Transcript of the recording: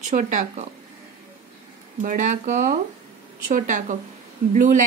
छोटा कर्व, बड़ा कर्व, छोटा curve, blue line.